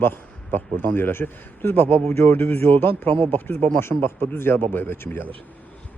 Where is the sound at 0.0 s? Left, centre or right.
Left.